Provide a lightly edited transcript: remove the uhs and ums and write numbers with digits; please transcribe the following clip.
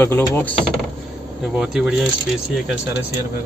Glove box जो बहुत ही बढ़िया स्पेस है, क्या सारे शेयर।